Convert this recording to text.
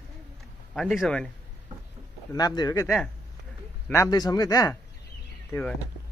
अनि ठिक छ बहिनी, नाप्दै हो क्या त्यहाँ, नाप्दैछौँ क्या त्यहाँ, त्यही भएर।